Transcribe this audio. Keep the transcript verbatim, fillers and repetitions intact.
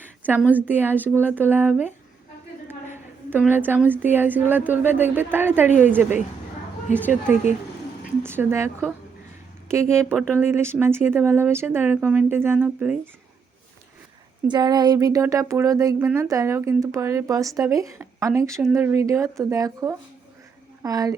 চামচ দিয়ে আঁশগুলো তোলা হবে। তোমরা চামচ দিয়ে আঁশগুলো তুলবে, দেখবে তাড়াতাড়ি হয়ে যাবে হিসেব থেকে। তো দেখো, কে কে পটল ইলিশ মাছ খেতে ভালোবাসে তারা কমেন্টে জানো প্লিজ। যারা এই ভিডিওটা পুরো দেখবে না তারাও কিন্তু পরে পস্তাবে, অনেক সুন্দর ভিডিও, তো দেখো। আর।